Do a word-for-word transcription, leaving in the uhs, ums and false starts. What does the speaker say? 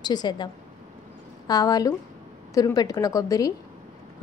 చూసేద్దాం. ఆవాలు, తురుము పెట్టుకున్న కొబ్బరి.